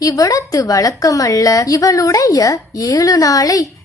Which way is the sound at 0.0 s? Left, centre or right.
Left.